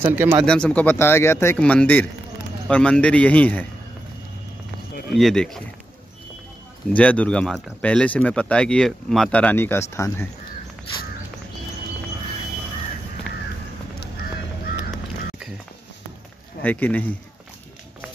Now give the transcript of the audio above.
के माध्यम से हमको बताया गया था एक मंदिर, और मंदिर यही है। ये देखिए, जय दुर्गा माता। पहले से मैं पता है कि ये माता रानी का स्थान है। है कि नहीं?